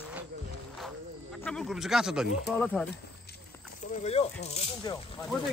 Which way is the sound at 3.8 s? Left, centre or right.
Left.